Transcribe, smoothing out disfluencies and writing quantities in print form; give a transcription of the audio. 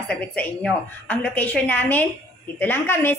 Sagot sa inyo. Ang location namin, dito lang kami.